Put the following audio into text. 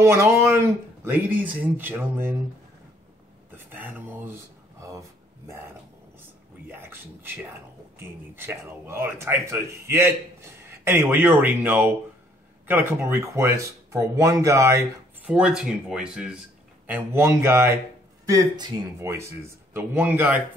Going on, ladies and gentlemen, the Fanimals of Manimals reaction channel, gaming channel, all the types of shit. Anyway, you already know. Got a couple requests for one guy, 14 voices, and one guy, 15 voices. The one guy,